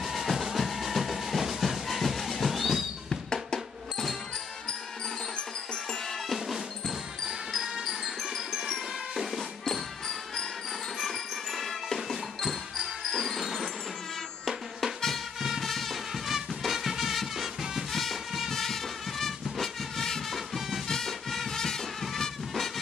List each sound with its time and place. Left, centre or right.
0.0 s music: centre
3.1 s drum: centre
7.2 s music: centre
9.7 s music: centre
15.6 s music: centre
16.3 s music: centre
17.9 s music: centre